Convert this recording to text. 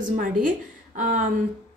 ಮಾಡಿ.